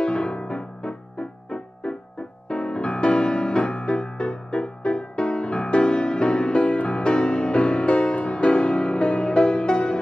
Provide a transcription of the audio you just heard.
(no speech)